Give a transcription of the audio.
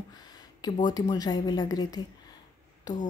कि बहुत ही मुरझाए हुए लग रहे थे। तो।